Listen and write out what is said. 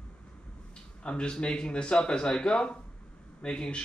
I'm just making this up as I go, making sure.